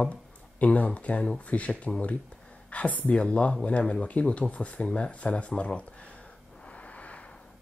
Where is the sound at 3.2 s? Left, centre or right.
Left.